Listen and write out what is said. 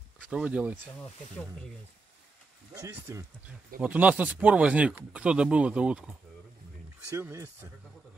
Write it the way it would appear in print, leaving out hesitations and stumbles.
Что вы делаете? Чистим. Вот у нас тут спор возник, кто добыл эту утку. Все вместе.